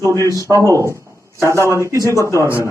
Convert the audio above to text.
চুরি সহ চাঁদাবাজি কিছু করতে পারবে না।